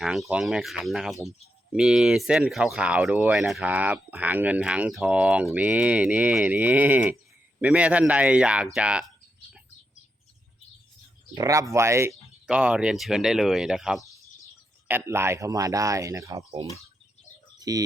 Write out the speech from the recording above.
หางของแม่ขันนะครับผม มีเส้นขาวๆด้วยนะครับ หางเงินหางทองนี่นี่นี่ แม่แม่ๆท่านใดอยากจะ รับไว้ก็เรียนเชิญได้เลยนะครับ add ไลน์เข้ามาได้นะครับผม ที่